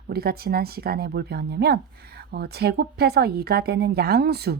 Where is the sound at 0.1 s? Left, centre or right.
Right.